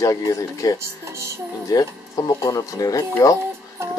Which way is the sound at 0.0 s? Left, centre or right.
Left.